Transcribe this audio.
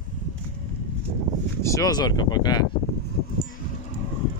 Все, Зорка, пока.